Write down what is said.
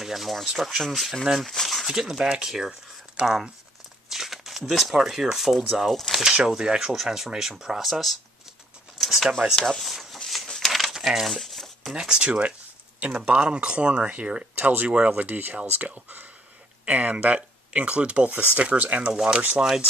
Again, more instructions. And then if you get in the back here, this part here folds out to show the actual transformation process, step by step. And next to it, in the bottom corner here, it tells you where all the decals go. And that includes both the stickers and the water slides.